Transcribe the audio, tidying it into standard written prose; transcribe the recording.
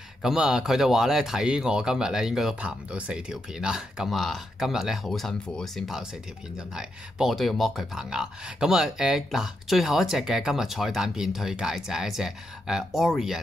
咁啊，佢就話咧睇我今日咧應該都拍唔到四條片啦。咁啊，今日咧好辛苦先拍到四條片，真係。不過我都要剝佢棚牙。咁啊嗱，最後一隻嘅今日彩蛋片推介就係一隻Orient。